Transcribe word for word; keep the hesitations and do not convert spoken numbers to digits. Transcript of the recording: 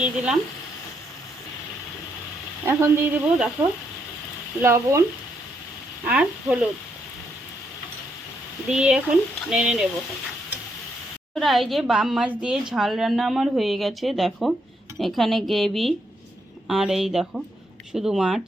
দিয়ে দিলাম। এখন দিয়ে দেবো দেখো লবণ আর হলুদ দিয়ে এখন নেড়ে নেব। এই যে বাম মাছ দিয়ে ঝাল রান্না আমার হয়ে গেছে। দেখো এখানে গ্রেভি আর এই দেখো শুধু মাছ।